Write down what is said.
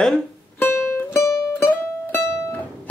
Then.